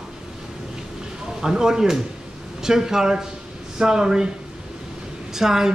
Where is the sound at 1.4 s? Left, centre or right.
Centre.